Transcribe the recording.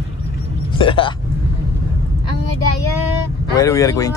आङो दायो Where we are going?